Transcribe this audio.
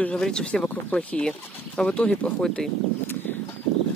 Говорить, что все вокруг плохие, а в итоге плохой ты.